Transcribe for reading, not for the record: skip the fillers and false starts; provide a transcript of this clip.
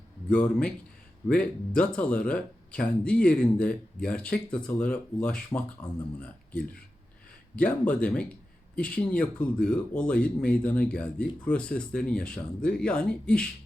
Görmek ve datalara kendi yerinde gerçek datalara ulaşmak anlamına gelir. Gemba demek işin yapıldığı, olayın meydana geldiği, proseslerin yaşandığı, yani iş.